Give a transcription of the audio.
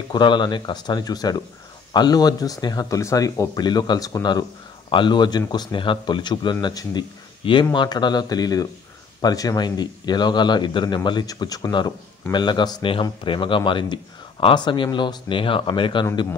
కుర్రాలనే కష్టాన్ని చూశాడు. అల్లు అర్జున్ స్నేహ తొలిసారి ఓ పెళ్లిలో కలుసుకున్నారు. అల్లు అర్జున్కు స్నేహ తొలిచూపులోనే నచ్చింది. ఏం మాట్లాడాలో తెలియలేదు. పరిచయం అయింది. ఎలాగోలా ఇద్దరు నెంబర్లు ఇచ్చిపుచ్చుకున్నారు. మెల్లగా స్నేహం ప్రేమగా మారింది. ఆ సమయంలో స్నేహ అమెరికా నుండి.